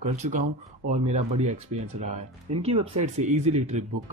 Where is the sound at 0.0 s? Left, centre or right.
Centre.